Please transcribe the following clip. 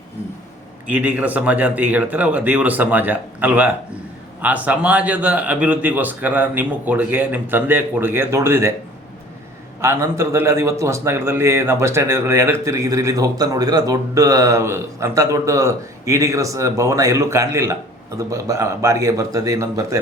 ಈಡಿಗರ ಸಮಾಜ ಅಂತ ಈಗ ಹೇಳ್ತಾರೆ, ಅವಾಗ ದೇವರ ಸಮಾಜ ಅಲ್ವಾ? ಆ ಸಮಾಜದ ಅಭಿವೃದ್ಧಿಗೋಸ್ಕರ ನಿಮ್ಮ ಕೊಡುಗೆ, ನಿಮ್ಮ ತಂದೆಯ ಕೊಡುಗೆ ದೊಡ್ಡದಿದೆ. ಆ ನಂತರದಲ್ಲಿ ಅದು ಇವತ್ತು ಹೊಸನಗರದಲ್ಲಿ ನಾವು ಬಸ್ ಸ್ಟ್ಯಾಂಡ್ ಎದುರುಗಡೆ ಎಡಕ್ಕೆ ತಿರುಗಿದ್ರೆ, ಇಲ್ಲಿಂದ ಹೋಗ್ತಾ ನೋಡಿದ್ರೆ ದೊಡ್ಡ ಅಂಥ ದೊಡ್ಡ ಈಡಿಗರ ಭವನ ಎಲ್ಲೂ ಕಾಣಲಿಲ್ಲ. ಅದು ಬಾಡಿಗೆ ಬರ್ತದೆ, ಇನ್ನೊಂದು ಬರ್ತದೆ.